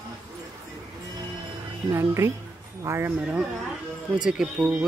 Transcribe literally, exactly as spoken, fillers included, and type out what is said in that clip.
நன்றி. வாழை மரம், பூஜைக்கு பூ.